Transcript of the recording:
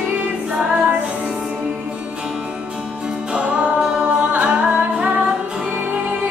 I see. All I have.